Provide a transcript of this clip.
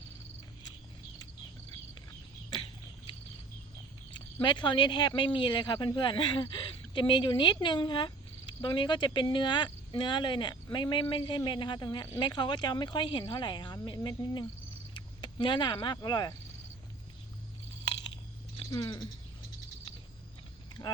เม็ดเขานี่แทบไม่มีเลยค่ะเพื่อนๆ จะมีอยู่นิดนึงค่ะ ตรงนี้ก็จะเป็นเนื้อเนื้อเลยเนี่ย ไม่ใช่เม็ดนะคะ ตรงเนี้ยเม็ดเขาก็จะไม่ค่อยเห็นเท่าไหร่นะคะเม็ดนิดนึง เนื้อหนามากอร่อย